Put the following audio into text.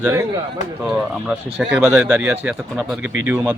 বাজারে। তো আমরা সেই শেখের বাজারে দাঁড়িয়ে আছি। এতক্ষণ আপনাদেরকে ভিডিওর মাধ্যমে।